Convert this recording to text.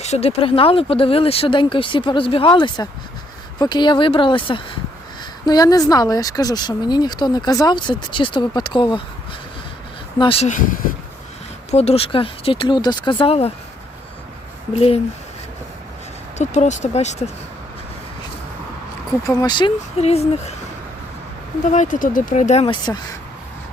Сюди пригнали, подивились швиденько, всі порозбігалися, поки я вибралася. Ну, я не знала, я ж кажу, що мені ніхто не казав, це чисто випадково. Наша подружка тьоть Люда сказала. Блін. Тут просто, бачите, купа машин різних. Ну, давайте туди пройдемося.